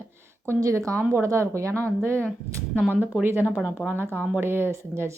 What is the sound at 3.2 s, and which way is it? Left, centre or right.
A woman's voice, right.